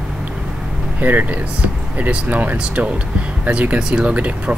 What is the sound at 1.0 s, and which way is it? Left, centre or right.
Speech, right.